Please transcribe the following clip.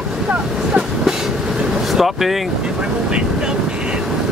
Stop, stop. Stopping.